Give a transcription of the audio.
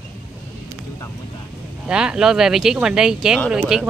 Đó, lôi về vị trí của mình đi, chén của vị trí của.